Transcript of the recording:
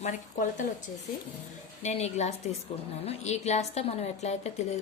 మనకి కొలతలు వచ్చేసి నేను ఈ గ్లాస్ తీసుకుంటున్నాను. ఈ గ్లాస్తో మనం ఎట్లయితే